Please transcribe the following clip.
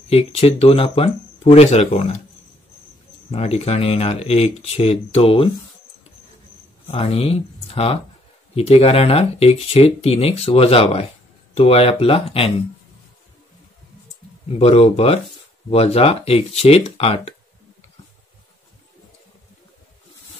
1/2 आपण पुढे सरकवणार. या ठिकाणी येणार 1/2 आणि हा इथे काय राहणार 1/3x वजा y, तो आहे आपला n बरोबर वजा 1/8.